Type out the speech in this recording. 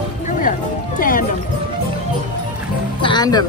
Here we are. Tandem. Tandem.